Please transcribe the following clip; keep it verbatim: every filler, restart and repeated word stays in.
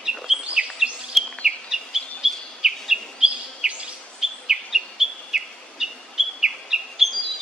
(no speech)